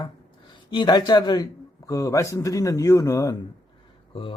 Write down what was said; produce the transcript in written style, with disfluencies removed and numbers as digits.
이 날짜를 말씀드리는 이유는